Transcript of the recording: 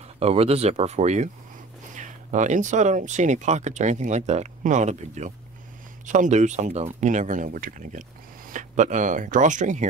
Over the zipper for you. Inside, I don't see any pockets or anything like that. Not a big deal. Some do, some don't. You never know what you're going to get. But drawstring here.